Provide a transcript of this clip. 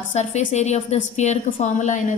Surface area of the ஸ்பியருக்கு formula என்னது?